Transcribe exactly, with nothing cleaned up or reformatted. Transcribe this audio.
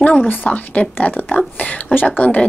N-am vrut să aștept atâta, așa că între